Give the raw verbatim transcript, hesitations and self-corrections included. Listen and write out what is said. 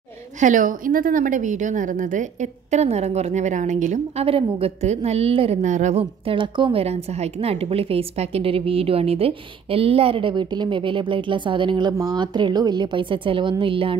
Hello, ഇന്നത്തെ നമ്മുടെ video എന്ന് പറയുന്നത് എത്ര നിറം കുറഞ്ഞവരാണെങ്കിലും അവരെ മുഖത്ത് നല്ലൊരു നിറവും തിളക്കവും വരാൻ സഹായിക്കുന്ന അടിപൊളി ഫേസ് പാക്കിന്റെ ഒരു വീഡിയോ ആണിത്. എല്ലാവരുടെ വീട്ടിലും അവൈലബിൾ ആയിട്ടുള്ള സാധനങ്ങൾ മാത്രമേ ഉള്ളൂ, വലിയ പൈസ ചിലവൊന്നും ഇല്ല.